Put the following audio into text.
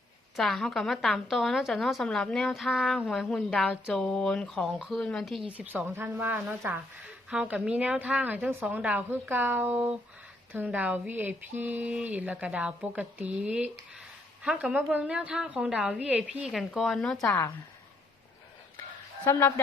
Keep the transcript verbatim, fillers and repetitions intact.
จ้าเฮาก็มาตามต่อเนาะจ้ะเนาะสำหรับแนวทางหวยหุ้นดาวโจนส์ของคืนวันที่ ยี่สิบสองธันวาเนาะจ้ะเฮาก็มีแนวทางให้ทั้งสองดาวคือเก่าทั้งดาว VIP แล้วก็ดาวปกติ เฮาก็มาเบิ่งแนวทางของดาว VIP กันก่อนเนาะจ้ะ สำหรับ